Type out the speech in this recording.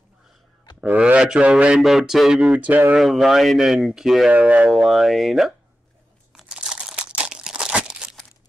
Retro Rainbow Teuvo Teravainen, Carolina.